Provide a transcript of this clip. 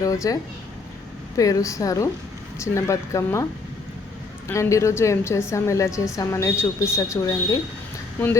రోజే పేరుస్తారు చిన్న బతుకమ్మ. అండ్ ఈరోజు ఏం చేసాం, ఎలా చేసాం అనేది చూపిస్తా చూడండి. ముందు.